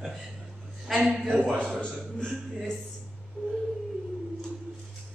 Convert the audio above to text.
And Or vice versa. Yes.